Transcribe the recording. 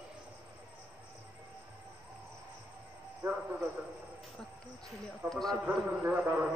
अत्तो छेले अत्तो शक्त।